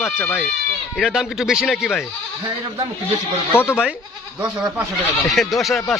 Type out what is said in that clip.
বাচ্চা ভাই, এটার দাম কি একটু বেশি নাকি ভাই? হ্যাঁ, এটার দাম একটু বেশি পড়বে। কত ভাই? 10,500 টাকা দাম। 10,500।